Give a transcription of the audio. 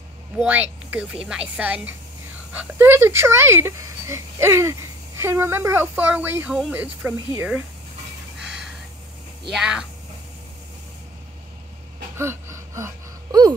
What, Goofy, my son? There's a train! And remember how far away home is from here. Yeah. Ooh.